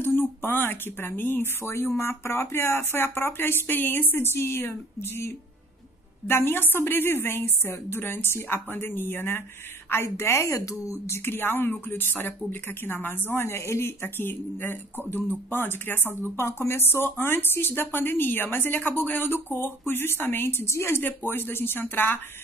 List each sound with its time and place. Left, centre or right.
0.0 s a woman's voice: left
11.1 s speech: left